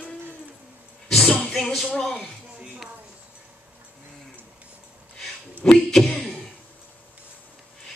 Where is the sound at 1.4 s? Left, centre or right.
Centre.